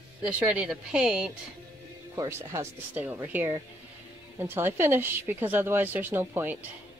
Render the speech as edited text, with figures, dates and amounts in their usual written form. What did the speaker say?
This ready to paint. Of course, it has to stay over here until I finish, because otherwise there's no point.